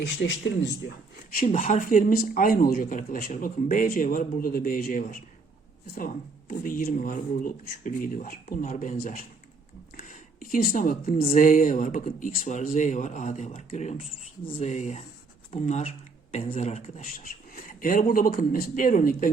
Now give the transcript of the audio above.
Eşleştiriniz diyor. Şimdi harflerimiz aynı olacak arkadaşlar. Bakın BC var. Burada da BC var. Tamam. Burada 20 var. Burada 3 bölü 7 var. Bunlar benzer. İkincisine baktım. ZY var. Bakın X var, Z var, AD var. Görüyor musunuz? ZY. Bunlar benzer arkadaşlar. Eğer burada bakın mesela diğer örnekten.